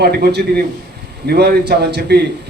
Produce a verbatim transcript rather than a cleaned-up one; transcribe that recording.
వాటికి వచ్చి దీన్ని నివారించాలని చెప్పి.